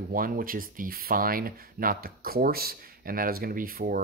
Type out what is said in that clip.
One, which is the fine, not the coarse, and that is going to be for